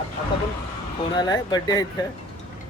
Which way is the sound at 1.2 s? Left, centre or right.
Centre.